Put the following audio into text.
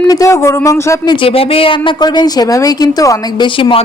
এমনিতেও গরু মাংস আপনি যেভাবেই রান্না করবেন সেভাবেই কিন্তু অনেক বেশি মজা।